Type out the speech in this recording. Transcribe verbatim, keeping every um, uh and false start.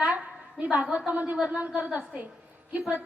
मी भागवतामध्ये वर्णन करत असते की प्रत्येक.